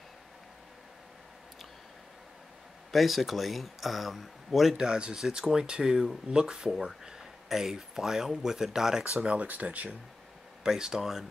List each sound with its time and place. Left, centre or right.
2.9 s speech: centre
4.7 s speech: centre
7.1 s speech: centre
9.3 s speech: right
10.6 s speech: centre